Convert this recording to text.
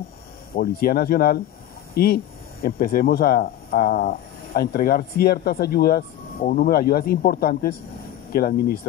Policía Nacional, y empecemos a entregar ciertas ayudas o un número de ayudas importantes que la administración.